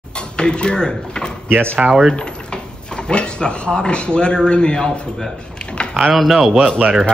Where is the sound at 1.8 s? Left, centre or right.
Right.